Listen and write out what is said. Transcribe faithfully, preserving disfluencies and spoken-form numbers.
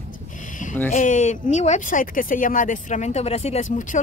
Eh, mi website, que se llama Adestramento Brasil, es mucho.